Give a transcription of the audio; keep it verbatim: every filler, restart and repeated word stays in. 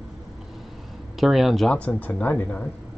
Kerryon Johnson to ninety-nine.